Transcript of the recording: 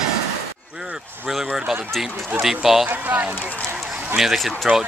We were really worried about the deep ball. We knew they could throw it.